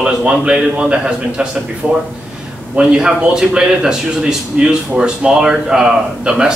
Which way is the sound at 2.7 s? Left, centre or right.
Centre.